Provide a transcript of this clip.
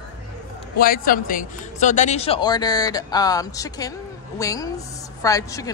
White something. So Danisha ordered chicken wings, fried chicken.